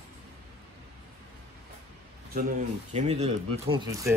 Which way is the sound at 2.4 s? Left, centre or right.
Right.